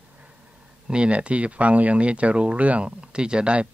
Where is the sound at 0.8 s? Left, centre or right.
Centre.